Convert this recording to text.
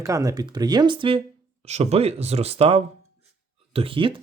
На підприємстві, щоби зростав дохід.